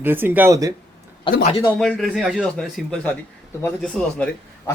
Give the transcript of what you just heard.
Dressing काय होते. आता माझी नॉर्मल ड्रेसिंग अशीच असणार आहे, सिम्पल साधी, तुम्हाला तसंच असणार आहे.